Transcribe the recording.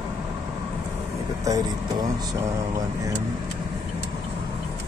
Ikot tayo rito sa 1M.